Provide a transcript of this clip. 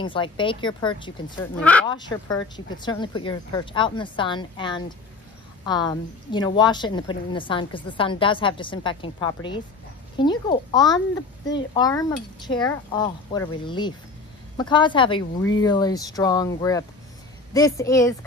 Things like bake your perch. You can certainly wash your perch. You could certainly put your perch out in the sun and, you know, wash it and put it in the sun, because the sun does have disinfecting properties. Can you go on the arm of the chair? Oh, what a relief. Macaws have a really strong grip. This is